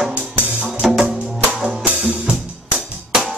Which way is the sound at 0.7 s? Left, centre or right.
Centre.